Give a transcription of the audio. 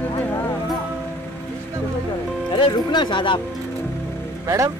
अरे रुकना शादाब। मैडम।